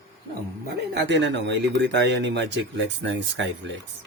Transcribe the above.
No, malay natin ano, may libre tayo ni Magic Flex ng Skyflakes.